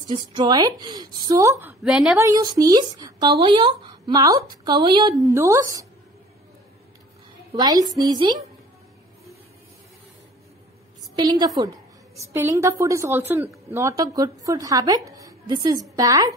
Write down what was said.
Destroyed. So whenever you sneeze, cover your mouth, cover your nose while sneezing. Spilling the food. Spilling the food is also not a good food habit. This is bad.